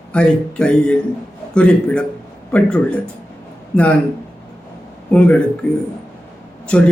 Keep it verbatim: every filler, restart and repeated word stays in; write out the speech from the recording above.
அறிக்கையில் குறிப்பிடப்பட்டுள்ளது. நான் உங்களுக்கு சொல்லி.